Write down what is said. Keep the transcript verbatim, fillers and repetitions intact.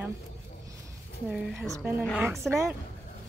There has been an accident.